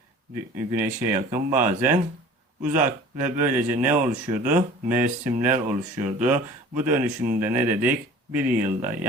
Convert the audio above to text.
güneşe yakın, bazen uzak ve böylece ne oluşuyordu? Mevsimler oluşuyordu. Bu dönüşünde ne dedik? Bir yılda.